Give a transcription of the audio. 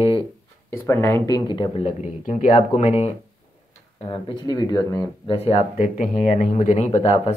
इस पर 19 की टेबल लग रही है, क्योंकि आपको मैंने पिछली वीडियो में, वैसे आप देखते हैं या नहीं मुझे नहीं पता, फर्स्ट।